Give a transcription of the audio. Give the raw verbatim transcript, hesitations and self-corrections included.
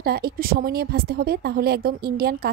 একটু সময় নিয়ে ভাজতে হবে, তাহলে একদম ইন্ডিয়ান।